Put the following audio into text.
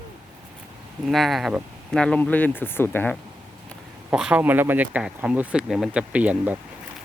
หน้าแบบน่าร่มรื่นสุดๆนะครับ พอเข้ามาแล้วบรรยากาศความรู้สึกเนี่ยมันจะเปลี่ยนแบบ